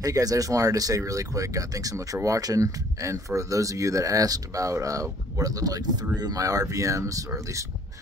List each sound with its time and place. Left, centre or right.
0.0 s speech: right